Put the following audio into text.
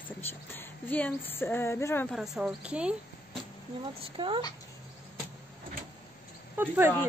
Chce mi się. Więc bierzemy parasolki. Nie ma Tyśka? Odpowiedni.